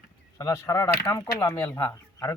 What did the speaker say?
শালা সারাটা কাম করলাম এলহা আর।